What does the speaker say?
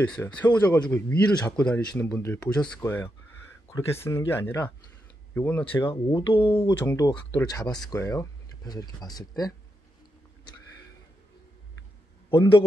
있어요. 세워져 가지고 위로 잡고 다니시는 분들 보셨을 거예요. 그렇게 쓰는 게 아니라 요거는 제가 5도 정도 각도를 잡았을 거예요. 옆에서 이렇게 봤을 때 언덕.